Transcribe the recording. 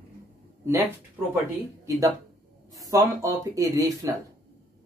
Next property कि the sum of a rational.